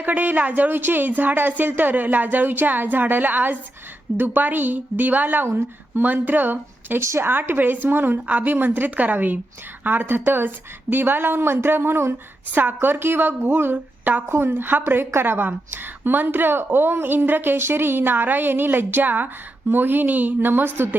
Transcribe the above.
आपल्याकडे लाजाळूचे झाड असेल तर लाजाळूच्या झाडाला आज दुपारी दिवा लावून मंत्र 108 वेळेस म्हणून अभिमंत्रित करावे. अर्थातच दिवा लावून मंत्र म्हणून साखर किंवा गूळ टाकून हा प्रयोग करावा. मंत्र: ओम इंद्रकेशरी नारायणी लज्जा मोहिनी नमस्तुते.